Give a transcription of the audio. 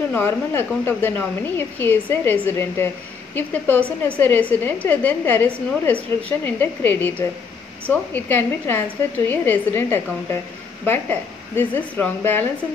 To normal account of the nominee if he is a resident. If the person is a resident, then there is no restriction in the credit. So it can be transferred to a resident account. But this is wrong. Balance in